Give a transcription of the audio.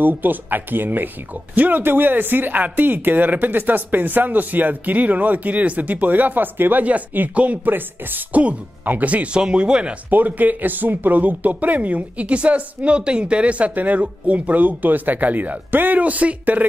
Productos aquí en México. Yo no te voy a decir a ti que de repente estás pensando si adquirir o no adquirir este tipo de gafas, que vayas y compres Scud, aunque sí, son muy buenas, porque es un producto premium y quizás no te interesa tener un producto de esta calidad. Pero sí te